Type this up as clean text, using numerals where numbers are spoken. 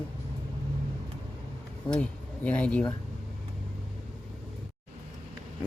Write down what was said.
เฮ้ย ยังไงดีวะ